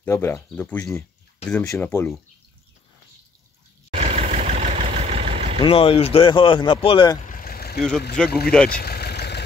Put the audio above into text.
Dobra, do później. Widzimy się na polu. No, już dojechałem na pole. Już od brzegu widać.